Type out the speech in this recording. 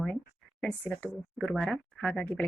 Morning friends, ಇವತ್ತು ಗುರುವಾರ, ಹಾಗಾಗಿ ಬೆಳಗ್ಗೆ.